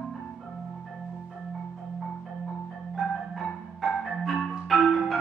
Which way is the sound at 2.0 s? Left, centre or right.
Centre.